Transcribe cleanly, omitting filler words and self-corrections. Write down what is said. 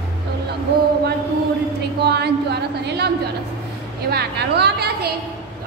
તો લંબો, વર્તુળ, ત્રિકોણ, ચોરસ અને લંબચોરસ એવા આકારો આપ્યા છે. તો